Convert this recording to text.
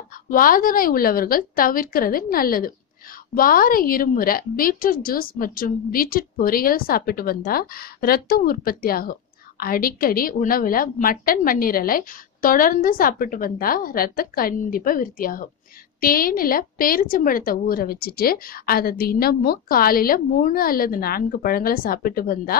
வாத நோய் உள்ளவர்கள் தவிர்க்கிறது நல்லது. வார இருமுறை பீட்ரூட் ஜூஸ் மற்றும் பீட்ரூட் பொரியல் சாப்பிட்டு வந்தா ரத்தம் உற்பத்தி ஆகும். அடிக்கடி உணவுல மட்டன் மண்ணீரலை தொடர்ந்து சாப்பிட்டு வந்தா ரத்தம் கண்டிப்பா விருத்தியாகும். தேனில பேரிச்சம்பழத்தை ஊற வச்சுட்டு அதை தினமும் காலையில 3 அல்லது 4 பழங்களை சாப்பிட்டு வந்தா.